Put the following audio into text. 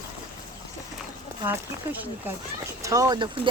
와, 깨끗이니까 저 높은데.